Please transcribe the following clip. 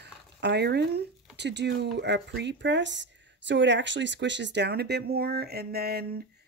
Iron to do a pre-press, so it actually squishes down a bit more, and then